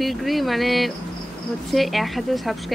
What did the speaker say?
শীঘ্রই মানে হচ্ছে 1000 সাবস্ক্রাইব।